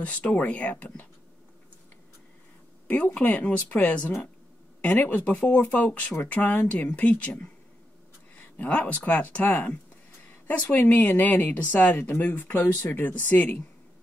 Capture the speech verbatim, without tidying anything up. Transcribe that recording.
The story happened. Bill Clinton was president, and it was before folks were trying to impeach him. Now, that was quite a time. That's when me and Nanny decided to move closer to the city.